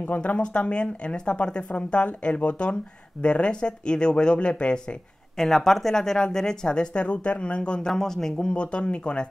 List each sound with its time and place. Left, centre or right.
0.0 s speech: left
0.4 s speech: left
5.4 s speech: centre; by 7.8 s left
7.8 s speech: centre